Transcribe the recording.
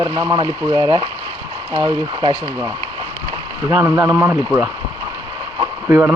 വരുന്ന മണലിപ്പുഴയുടെ ആ ഒരു കാഴ്ച നമുക്ക് കാണാം. ഇത് കാണുന്നതാണ് മണലിപ്പുഴ. ഇപ്പോൾ ഇവിടെ.